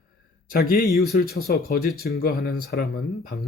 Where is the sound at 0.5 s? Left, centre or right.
Left.